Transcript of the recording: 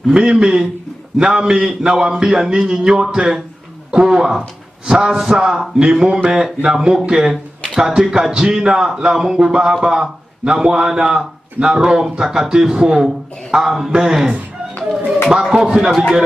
Mimi nami nawaambia ninyi nyote kuwa sasa ni mume na mke katika jina la Mungu Baba na Mwana na Roho Mtakatifu. Amen. Makofi na vigere.